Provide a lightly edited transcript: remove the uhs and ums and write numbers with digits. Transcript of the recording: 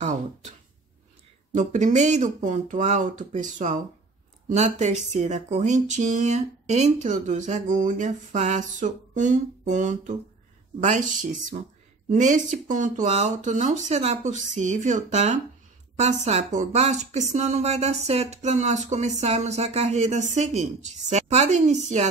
Alto. No primeiro ponto alto, pessoal, na terceira correntinha, introduzo a agulha, faço um ponto baixíssimo. Neste ponto alto, não será possível, tá? Passar por baixo, porque senão não vai dar certo para nós começarmos a carreira seguinte, certo? Para iniciar